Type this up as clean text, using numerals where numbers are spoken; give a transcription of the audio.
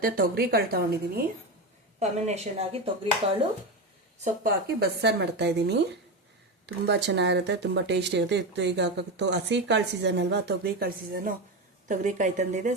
ಮತ್ತು ತೊಗರಿ ಕಾಳು ತೊಗೊಂಡಿದ್ದೀನಿ. ಕಾಂಬಿನೇಷನ್ ಆಗಿ ತೊಗರಿ ಕಾಳು ಸೊಪ್ಪು ಹಾಕಿ ಬಸ್ಸಾರು ಮಾಡ್ತಾಯಿದ್ದೀನಿ. ತುಂಬ ಚೆನ್ನಾಗಿರುತ್ತೆ, ತುಂಬ ಟೇಸ್ಟಿ ಇರುತ್ತೆ. ಈಗ ಹಸಿ ಕಾಳು ಸೀಸನ್ ಅಲ್ವಾ, ತೊಗರಿ ಕಾಳು ಸೀಸನು, ತೊಗರಿಕಾಯಿ ತಂದಿದೆ.